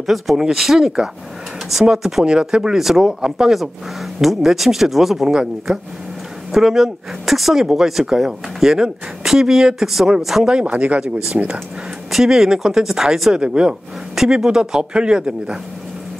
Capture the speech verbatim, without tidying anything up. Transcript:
옆에서 보는 게 싫으니까 스마트폰이나 태블릿으로 안방에서 누, 내 침실에 누워서 보는 거 아닙니까? 그러면 특성이 뭐가 있을까요? 얘는 티비의 특성을 상당히 많이 가지고 있습니다. 티비에 있는 컨텐츠 다 있어야 되고요. 티비보다 더 편리해야 됩니다.